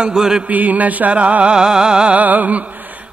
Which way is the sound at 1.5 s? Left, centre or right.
Centre.